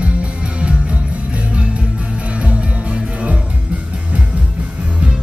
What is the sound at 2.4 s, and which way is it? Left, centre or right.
Music, right.